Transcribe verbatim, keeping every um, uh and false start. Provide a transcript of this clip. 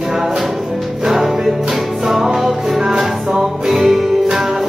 ขาว จะเป็นดินสอขนาดสองปีหน้า